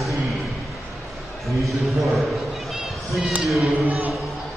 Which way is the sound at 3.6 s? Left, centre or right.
Right.